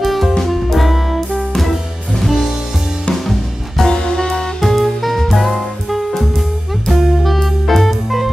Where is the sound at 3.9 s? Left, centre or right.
Left.